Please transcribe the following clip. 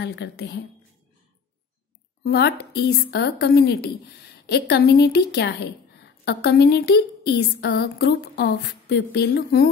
करते हैं। What is a community? एक कम्युनिटी क्या है? A community is a group of people who